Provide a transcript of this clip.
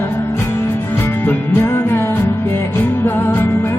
분명한 게인 것만.